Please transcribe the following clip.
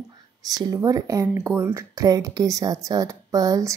Silver and gold thread के साथ साथ पर्ल्स।